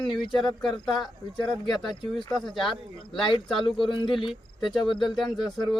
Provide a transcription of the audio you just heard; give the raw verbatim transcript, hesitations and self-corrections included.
त्यांनी विचारात करता विचारात घेता चोवीस तासाच्या आत लाईट चालू करून दिली, त्याच्याबद्दल त्यांचं सर्व.